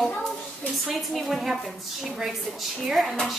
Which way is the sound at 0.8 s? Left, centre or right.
Centre.